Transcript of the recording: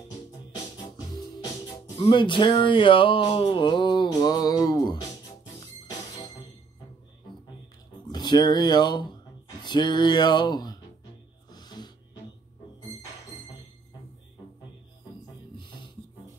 Material. Material. Material.